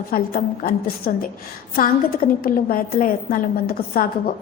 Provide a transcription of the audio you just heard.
ఫలితం కనిపిస్తుంది. సాంకేతిక నిపుణులు, వైద్యుల యత్నాలు ముందుకు సాగవు.